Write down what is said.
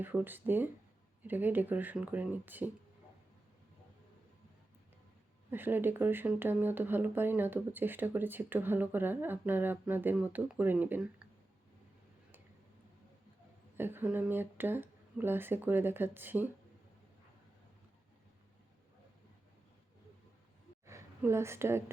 Fruits দিয়ে এটাকে decoration করে নিচ্ছি। আসলে ডেকোরেশনটা আমি অত ভালো পারি না, তবু চেষ্টা করেছি একটু ভালো করার। আপনারা আপনাদের মতো করে নেবেন। এখন আমি একটা গ্লাসে করে দেখাচ্ছি। গ্লাসটা একটু